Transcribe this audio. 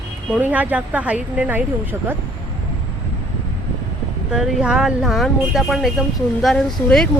म्हणून ह्या जास्त हाईटने नाही ठेवू शकत. तर ह्या लहान मूर्त्या पण एकदम सुंदर आणि सुरेख.